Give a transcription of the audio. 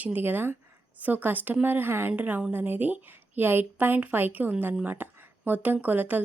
కదా. So customer hand round అనేది 8.5కి ఉందన్నమాట. మొత్తం కొలతలు.